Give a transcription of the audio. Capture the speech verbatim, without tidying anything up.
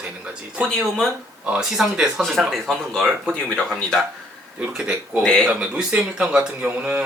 되는 거지. 이제. Podium은 어, 시상대 서는 거. 시상대에 서는 걸 podium이라고 합니다. 이렇게 됐고 네. 그다음에 루이스 해밀턴 같은 경우는.